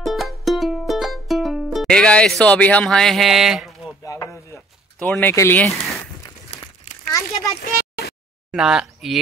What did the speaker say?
Hey guys, तो अभी हम आए हैं तोड़ने के लिए आम के पत्ते। ना। ये।